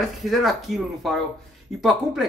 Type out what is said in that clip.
Parece que fizeram aquilo no farol. E para completar.